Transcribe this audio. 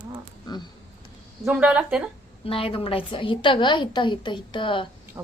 दुमडावं लागते ना? नाही दुमडायचं. हिथं ग, हिथं हिथं हिथं.